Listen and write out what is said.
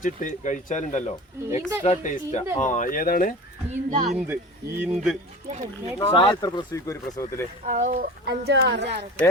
കഴിച്ചാലുണ്ടല്ലോ extra ടേസ്റ്റാ. ആ, ഏതാണ്? ഈന്ത്. ഈന്ത്. എത്ര പ്രസവിക്കും ഒരു പ്രസവത്തില്? 5-6.